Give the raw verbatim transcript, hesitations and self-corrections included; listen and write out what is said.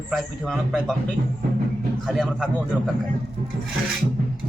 প্রায় পিঠে বানানো প্রায় কমপ্লিট, খালি আমরা থাকবো ওদের অপেক্ষায়।